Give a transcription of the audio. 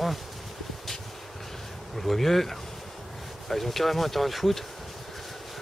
On le voit mieux. Ah, ils ont carrément un terrain de foot.